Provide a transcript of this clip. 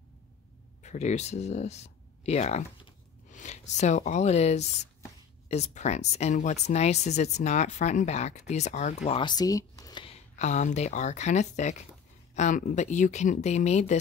Produces this? Yeah. So all it is is prints. And what's nice is it's not front and back. These are glossy. They are kind of thick. But they made this.